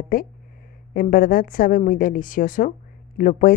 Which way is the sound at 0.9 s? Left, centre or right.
Left.